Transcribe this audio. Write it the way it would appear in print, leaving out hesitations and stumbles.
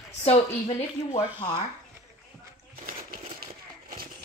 So even if you work hard.